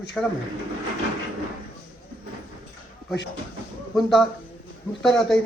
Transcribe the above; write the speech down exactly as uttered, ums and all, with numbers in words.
Çıkaramıyor. Baş... Bunda muhtar adayı.